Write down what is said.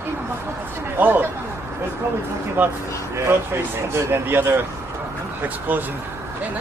Oh, it's probably talking about World Trade Center than the other explosion.